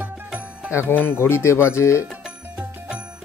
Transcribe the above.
এখন ঘড়িতে বাজে।